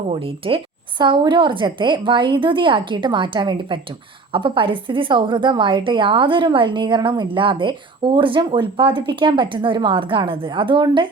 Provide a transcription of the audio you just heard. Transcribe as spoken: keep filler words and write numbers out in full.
കൂടിയിട്ട് സൗരോർജത്തെ വൈദ്യുതിയാക്കിയിട്ട് മാറ്റാൻ വേണ്ടി പറ്റും. അപ്പോൾ പരിസ്ഥിതി സൗഹൃദമായിട്ട് യാതൊരു മലിനീകരണവും ഇല്ലാതെ ഊർജം ഉൽപ്പാദിപ്പിക്കാൻ പറ്റുന്ന ഒരു മാർഗ്ഗമാണത്. അതുകൊണ്ട്.